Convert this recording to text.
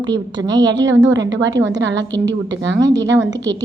அப்படியே விட்டுருங்க. இடையில வந்து ஒரு 2 வாட்டி வந்து நல்லா கிண்டி விட்டுக்கோங்க. இல்லைன்னா வந்து கெட்டி.